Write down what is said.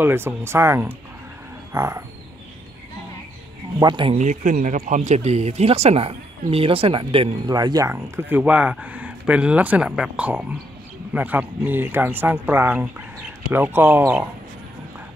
เลยทรงสร้าง วัดแห่งนี้ขึ้นนะครับ พร้อมเจดีย์ที่ลักษณะมีลักษณะเด่นหลายอย่างก็คือว่าเป็นลักษณะแบบขอม นะครับ มีการสร้างปราง แล้วก็